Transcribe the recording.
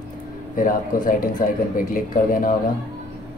फिर आपको settings icon पे क्लिक कर देना होगा।